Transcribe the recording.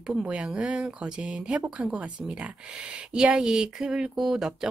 이쁜 모양은 거진 회복한 것 같습니다. 이 아이 크고 넓적.